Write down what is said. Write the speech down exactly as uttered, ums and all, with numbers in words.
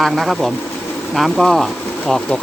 างนะครับผม น้ำก็ออกปก